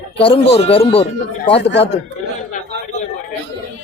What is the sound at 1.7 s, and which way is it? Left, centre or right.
Speech, left.